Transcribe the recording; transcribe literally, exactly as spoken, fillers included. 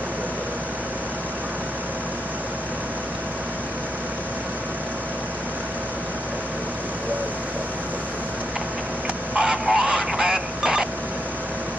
Five four, command.